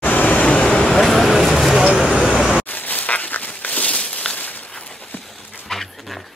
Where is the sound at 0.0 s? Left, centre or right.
Left.